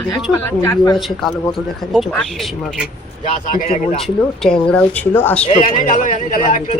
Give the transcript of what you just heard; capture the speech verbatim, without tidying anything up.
দেখেছো কইও আছে, কালো মতো দেখা যাচ্ছে, ওটা দেশি মাগুর নিতে বলছিল। ট্যাংরাও ছিল, আসলো পরে আবার, কিন্তু আর নিতে।